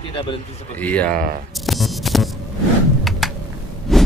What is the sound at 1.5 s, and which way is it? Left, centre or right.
Hum, centre.